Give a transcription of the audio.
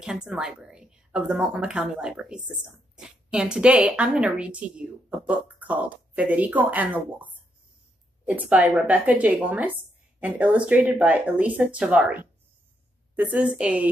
Kenton Library of the Multnomah County Library System. And today I'm going to read to you a book called Federico and the Wolf. It's by Rebecca J. Gomez and illustrated by Elisa Chavarri. This is a